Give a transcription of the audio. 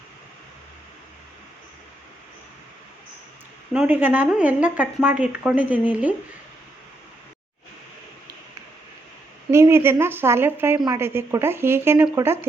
ನೋಡಿ, ಈಗ ನಾನು ಎಲ್ಲ ಕಟ್ ಮಾಡಿ ಇಟ್ಕೊಂಡಿದ್ದೀನಿ ಇಲ್ಲಿ. ನೀವು ಇದನ್ನು ಸಾಲೆ ಫ್ರೈ ಮಾಡಿದೆ ಕೂಡ ಹೀಗೇನೂ ಕೂಡ.